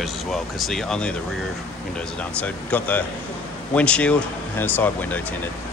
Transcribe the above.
As well, because only the rear windows are done. So got the windshield and side window tinted.